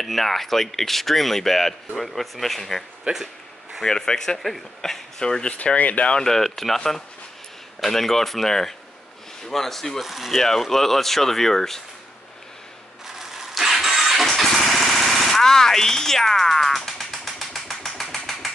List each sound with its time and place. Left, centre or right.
0.0 s speech: centre
3.1 s speech: right
3.8 s speech: centre
4.4 s speech: centre
5.2 s speech: centre
5.8 s speech: left
6.2 s speech: centre
7.8 s speech: centre
10.0 s speech: centre
10.4 s speech: centre
13.0 s engine starting: centre
15.4 s music: centre
18.1 s mechanisms: centre